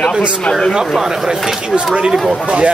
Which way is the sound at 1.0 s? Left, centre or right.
Centre.